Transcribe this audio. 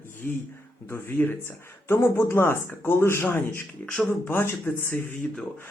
Їй довіриться. Тому, будь ласка, колежанечки, якщо ви бачите це відео,